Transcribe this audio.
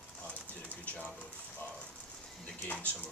Did a good job of negating some of